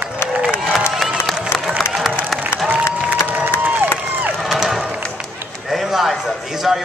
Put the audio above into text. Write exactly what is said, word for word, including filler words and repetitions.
Dame Liza, these are your